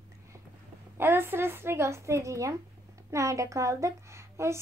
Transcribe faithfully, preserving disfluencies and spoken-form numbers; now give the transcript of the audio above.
Ya da sıra sıra göstereyim. Nerede kaldık?